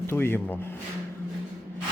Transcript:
Готуємо.